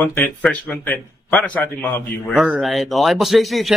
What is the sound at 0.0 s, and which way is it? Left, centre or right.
A man's voice, left.